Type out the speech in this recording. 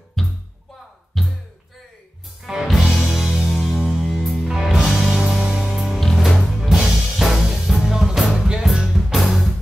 1, 2, 3. Karma's gonna get you.